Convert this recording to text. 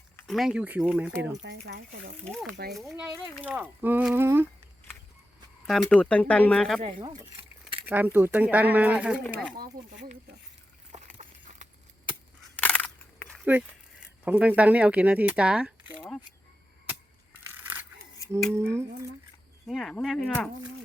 แม่งคิวๆแม่พี่น้อง ไปหลายกว่าดอกนี้ไป ไงเลยพี่น้อง ตามตูดตังๆมาครับ ตามตูดตังๆมานะคะ ไปขอพุ่นก็บ่อึดดอก ของตังๆนี่เอากี่นาทีจ้า สอง อืม เนี่ยมึงแน่พี่น้อง